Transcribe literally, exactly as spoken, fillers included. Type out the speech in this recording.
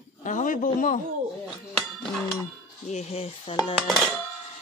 Ah, homi bo mo. Hmm, ये है salad.